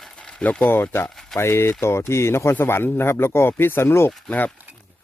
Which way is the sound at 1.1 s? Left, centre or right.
Centre.